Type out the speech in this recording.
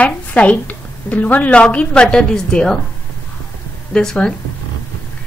Hand side, the one login button is there, this one.